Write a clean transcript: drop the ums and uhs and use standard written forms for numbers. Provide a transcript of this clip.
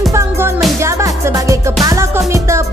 Fanggon menjabat sebagai Kepala Komite.